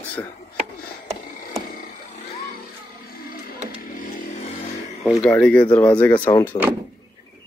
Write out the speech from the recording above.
और गाड़ी के दरवाजे का साउंड सुनो।